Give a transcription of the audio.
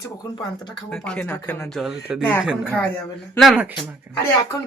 কখন পান্তাটা খাবো, খেয়ে না, খেয়ে না, জলটা দিয়ে খেয়ে না, এখন না। খাওয়া যাবে না। না না, খেয়ে না, খেয়ে না। আরে এখন।